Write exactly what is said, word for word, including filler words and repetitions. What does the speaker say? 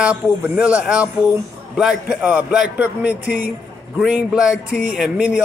Apple, vanilla apple, black, uh, black peppermint tea, green black tea, and many